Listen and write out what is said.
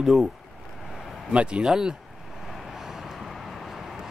D'eau matinal.